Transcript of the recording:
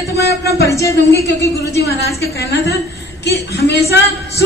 तो मैं अपना परिचय दूंगी, क्योंकि गुरुजी महाराज का कहना था कि हमेशा।